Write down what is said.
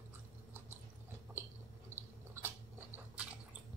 (no speech)